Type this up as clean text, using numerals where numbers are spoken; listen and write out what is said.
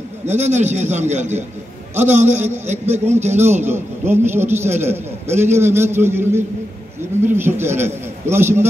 Neden her şeye zam geldi? Adana'da ekmek 10 TL oldu. Dolmuş 30 TL. Belediye ve metro 20, 21,5 TL. Ulaşımda